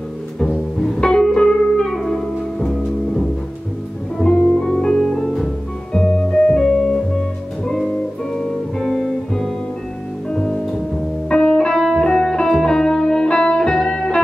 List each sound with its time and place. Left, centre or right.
0.7 s music: centre
1.9 s music: centre
4.2 s music: centre
8.4 s music: centre
10.3 s music: centre